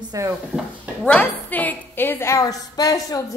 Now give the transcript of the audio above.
So rustic is our specialty.